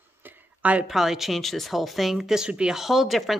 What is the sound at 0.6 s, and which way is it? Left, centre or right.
A woman's voice, centre.